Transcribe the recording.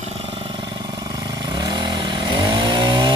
(no speech)